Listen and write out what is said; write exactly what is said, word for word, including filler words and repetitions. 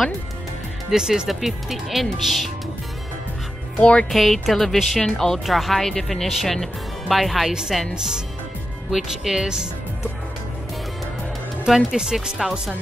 This is the fifty inch four K television, ultra high definition by Hisense, which is twenty-six thousand.